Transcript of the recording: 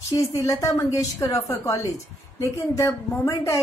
She is the Lata Mangeshkar of her college. लेकिन the moment I